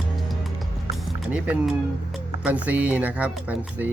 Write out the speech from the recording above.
อันนี้เป็น แฟนซีนะครับแฟนซี